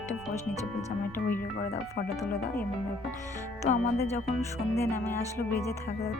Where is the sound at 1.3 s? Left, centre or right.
Left.